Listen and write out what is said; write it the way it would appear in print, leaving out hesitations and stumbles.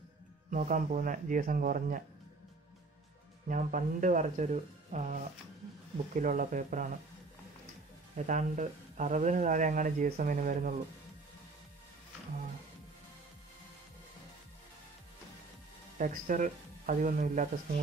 നോക്കാൻ പോകുന്ന GSM കുറഞ്ഞ ഞാൻ പണ്ട് വരച്ചൊരു ബുക്കിലുള്ള പേപ്പറാണ്. ഏതാണ്ട് 60-ന് താഴെ അങ്ങനെ GSM വരുന്നുള്ളൂ. ടെക്സ്ചർ അധികമൊന്നും ഇല്ലാത്ത സ്മൂത്ത്.